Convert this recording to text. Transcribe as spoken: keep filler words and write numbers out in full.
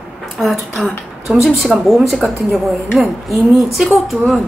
아, 좋다. 점심시간 모음식 같은 경우에는 이미 찍어둔